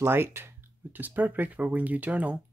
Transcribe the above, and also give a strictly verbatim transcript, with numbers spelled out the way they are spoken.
Light, which is perfect for when you journal.